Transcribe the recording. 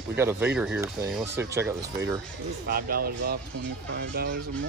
We got a Vader here thing. Let's see, check out this Vader. $5 off, $25 or more.